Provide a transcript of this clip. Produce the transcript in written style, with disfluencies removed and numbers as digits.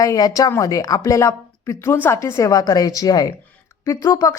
याच्यामध्ये आपल्याला पितृंसाठी सेवा करायची आहे. पितृपक्ष.